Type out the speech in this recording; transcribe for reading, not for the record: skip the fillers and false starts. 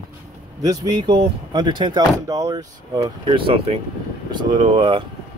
This vehicle under $10,000. Oh, here's something. There's a little